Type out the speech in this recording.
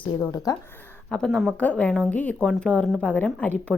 ചെയ്ത് കൊടുക്കുക. അപ്പം നമുക്ക് വേണമെങ്കിൽ ഈ കോൺഫ്ലവറിന് പകരം അരിപ്പൊടി.